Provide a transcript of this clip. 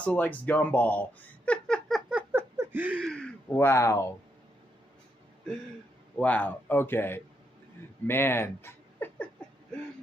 Likes gumball. Wow. Wow. Okay. Man.